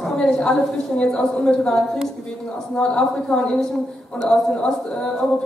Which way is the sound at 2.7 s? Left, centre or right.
Centre.